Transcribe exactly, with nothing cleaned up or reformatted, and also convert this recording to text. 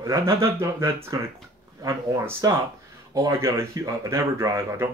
That, that, that, that's gonna, I want to stop. Oh, I got a, an EverDrive. I don't.